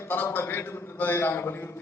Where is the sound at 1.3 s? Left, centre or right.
Left.